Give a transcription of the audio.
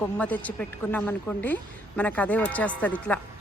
కొమ్మ తెచ్చి పెట్టుకున్నాం అనుకోండి, మనకు అదే వచ్చేస్తుంది ఇట్లా.